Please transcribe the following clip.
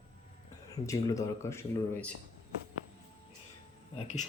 যেগুলো দরকার সেগুলো রয়েছে। একই।